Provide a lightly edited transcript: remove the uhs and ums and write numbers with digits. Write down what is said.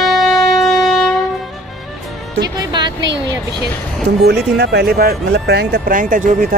ये कोई बात नहीं हुई अभिषेक। तुम बोली थी ना पहले बार, मतलब प्रैंक था, प्रैंक था जो भी था।